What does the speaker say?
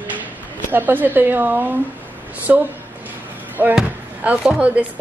Tapos ito yung soap or alcohol dispenser.